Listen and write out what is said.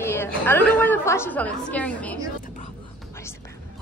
I don't know why the flash is on. It's scaring me. The problem. What is the problem?